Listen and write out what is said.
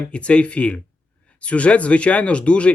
і цей фільм. Сюжет, звичайно ж, дуже.